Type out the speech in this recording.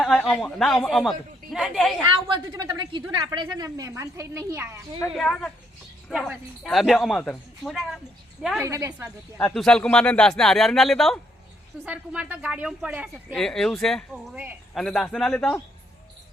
ના, આમ આવતો. આવું બધું છે, મેં તમને કીધું ને, આપણે છે ને મહેમાન થઈ નહીં આયા. તો પછી આ બે આમ આવતા. ભાઈને બેસવા દો ત્યાં. આ તુષાર કુમાર ને દાસને હારે હારે ના લેતા હો. તુષાર કુમાર તો ગાડીઓમાં પડ્યા છે અત્યારે. એવું છે? ઓવે. અને દાસને ના લેતા હો?